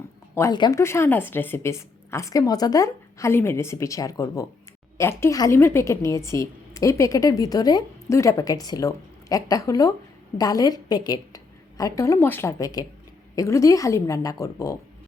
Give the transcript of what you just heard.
Welcome to Shahnaz recipes. আজকে মজাদার হালিমের recipe share করব। একটি হালিমের প্যাকেট নিয়েছি। এই প্যাকেটের ভিতরে দুইটা প্যাকেট ছিল, একটা হলো ডালের প্যাকেট আর একটা হলো মশলার প্যাকেট। এগুলো দিয়ে হালিম রান্না করব।